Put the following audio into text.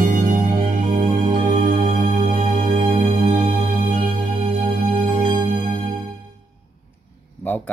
Báo.